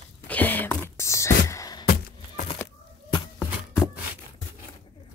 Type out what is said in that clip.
Okay, mix.